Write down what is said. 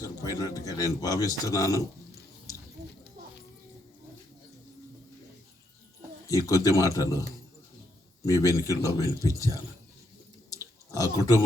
పోయినట్టుగా నేను భావిస్తున్నాను. ఈ కొద్ది మాటలు మీ వెనుకల్లో వినిపించాను. ఆ కుటుంబం.